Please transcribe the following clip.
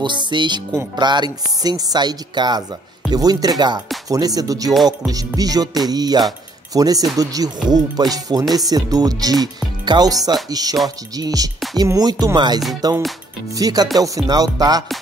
Vocês comprarem sem sair de casa. Eu vou entregar fornecedor de óculos, bijuteria, fornecedor de roupas, fornecedor de calça e short jeans e muito mais. Então fica até o final, tá?